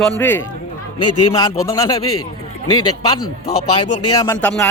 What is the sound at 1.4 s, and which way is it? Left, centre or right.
Speech, centre.